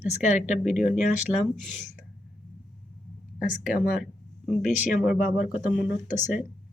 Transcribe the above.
আজকে আরেকটা ভিডিও নিয়ে আসলাম। আজকে আমার বেশি আমার বাবার কথা মনে হতেছে।